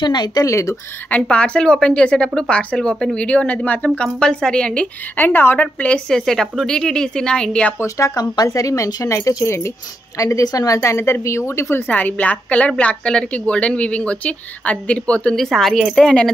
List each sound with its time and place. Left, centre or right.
0.5 s speech: left
1.3 s speech: left
5.1 s speech: left
5.6 s speech: left
6.0 s speech: centre
8.5 s speech: left
10.1 s speech: left
11.0 s speech: left
11.2 s speech: left
11.9 s speech: left
15.3 s speech: centre